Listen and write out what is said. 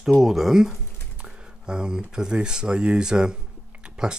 Store them. For this I use a plastic.